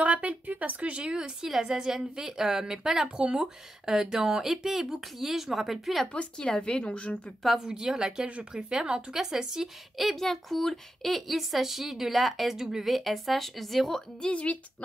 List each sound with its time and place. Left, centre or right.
0.0 s a woman's voice: right; by 6.0 s centre
6.1 s a woman's voice: left
7.4 s a woman's voice: centre
8.3 s speech: right; by 14.0 s centre
14.2 s a woman's voice: left